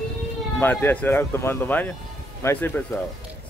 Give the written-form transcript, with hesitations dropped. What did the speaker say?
Matías Geraldo tomando banho. Mas aí, pessoal.